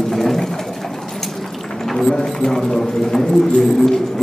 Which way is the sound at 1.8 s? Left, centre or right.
Centre.